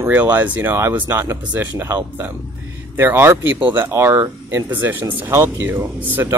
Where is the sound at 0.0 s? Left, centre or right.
Right.